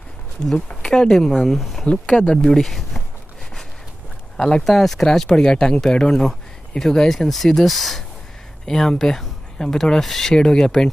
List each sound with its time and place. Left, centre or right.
0.8 s speech: centre
1.9 s speech: centre
2.4 s speech: centre
4.4 s speech: centre